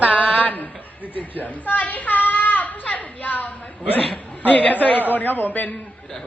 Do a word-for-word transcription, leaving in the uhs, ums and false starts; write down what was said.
ตาล จริงๆเขียน สวัสดีค่ะ ผู้ชายผมยาวไหม นี่แดนเซอร์อีกคนครับผมเป็น